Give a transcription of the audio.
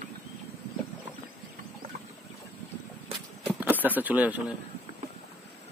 আস্তে আস্তে চলে যাবে, চলে যাবে।